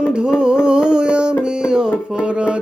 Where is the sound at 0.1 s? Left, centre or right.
Right.